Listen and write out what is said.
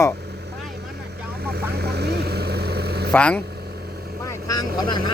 ป้ายมันน่ะจะเอามาฝังตรงนี้ ฝัง ป้ายทางเขาน่ะนะ